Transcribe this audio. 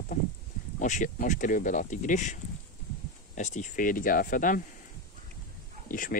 Most kerül bele a tigris. Ezt így félig elfedem. Ismét.